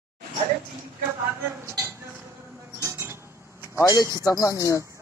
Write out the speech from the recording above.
अहिले खिचौँला नि।